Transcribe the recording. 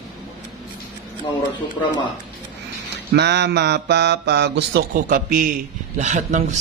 Mura sobra ma. Mama, Papa, gusto ko kape. Lahat ng gusto.